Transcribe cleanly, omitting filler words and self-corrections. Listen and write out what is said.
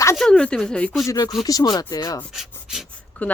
깜짝 놀랐다면서요. 이 꼬지를 그렇게 심어놨대요. 그.